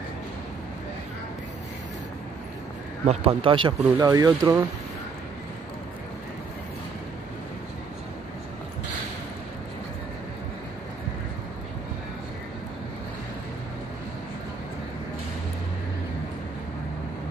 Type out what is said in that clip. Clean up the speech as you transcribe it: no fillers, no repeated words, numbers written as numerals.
Más pantallas por un lado y otro.